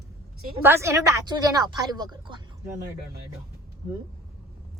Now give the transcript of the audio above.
બસ એનું ડાચું જ એને અફારી વગર કોમનું. જો નોઈડો નોઈડો.